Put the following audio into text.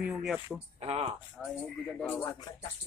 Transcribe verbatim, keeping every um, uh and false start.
होगी आपको। हाँ। हाँ, यहीं।